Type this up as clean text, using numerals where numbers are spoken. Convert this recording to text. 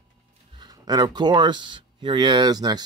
And of course, here he is next